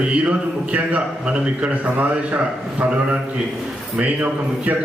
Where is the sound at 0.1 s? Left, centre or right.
Right.